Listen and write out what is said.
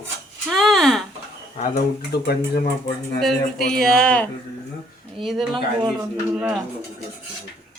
ஆ. அதை விட்டுட்டு கொஞ்சமாக போட்டு நிறைய போட்டுட்டீயா? போட்டுக்கிட்டீங்கன்னா இதெல்லாம் போடுறதுக்குள்ள. போட்டு.